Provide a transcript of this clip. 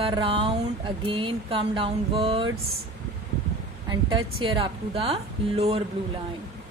Round, again come downwards and touch here up to the lower blue line.